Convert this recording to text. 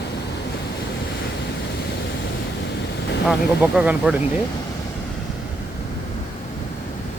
ఇంకో బొక్క కనపడింది.